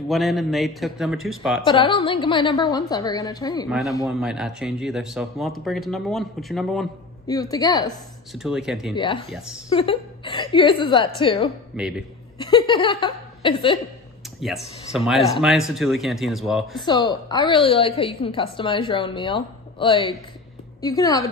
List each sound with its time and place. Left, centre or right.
0.1 s speech: centre
1.7 s a woman's voice: centre
4.1 s speech: centre
7.2 s a woman's voice: centre
8.3 s speech: centre
8.9 s a woman's voice: centre
11.7 s speech: centre
12.4 s a woman's voice: centre
14.4 s speech: centre
16.8 s a woman's voice: centre